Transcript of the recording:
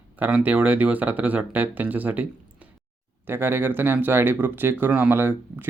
कारण ते एवढे दिवस रात्र झटत आहेत त्यांच्यासाठी. त्या कार्यकर्त्याने आमचा ID proof check करून आम्हाला.